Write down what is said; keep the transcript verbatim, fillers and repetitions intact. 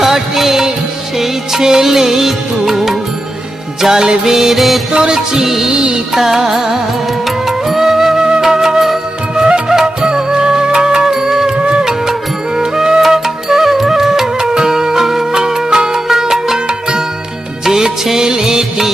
কাটে সেই ছেলেই তো জ্বালবে রে তোর চিতা। যে ছেলেটি।